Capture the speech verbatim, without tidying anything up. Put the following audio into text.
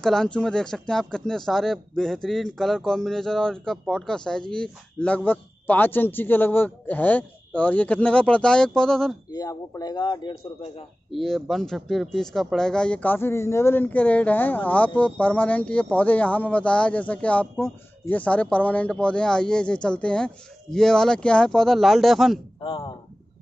Kalanchoe में देख सकते हैं आप कितने सारे बेहतरीन कलर कॉम्बिनेशन और इसका पॉट का साइज भी लगभग पाँच इंची के लगभग है। और ये कितने का पड़ता है एक पौधा सर? ये आपको पड़ेगा डेढ़ सौ रुपये का। ये one fifty rupees का पड़ेगा। ये काफ़ी रीजनेबल इनके रेट हैं। आप परमानेंट ये पौधे यहाँ मैं बताया जैसा कि आपको ये सारे परमानेंट पौधे हैं। आइए इसे चलते हैं। ये वाला क्या है पौधा? लाल डेफन। हाँ।